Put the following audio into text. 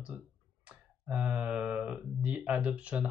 The adoption.